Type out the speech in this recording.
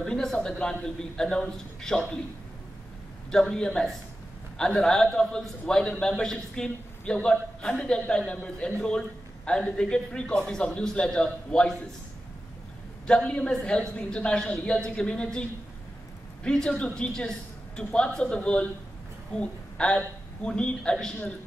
Winners of the grant will be announced shortly. WMS. Under IATEFL's wider membership scheme, we have got 100 ELTAI members enrolled and they get free copies of newsletter Voices. WMS helps the international ELT community reach out to teachers to parts of the world who need additional